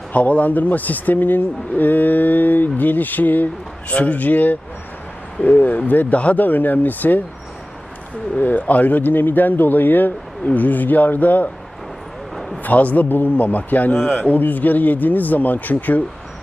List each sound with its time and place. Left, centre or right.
0.1 s speech: left
8.4 s speech: left
12.6 s speech: left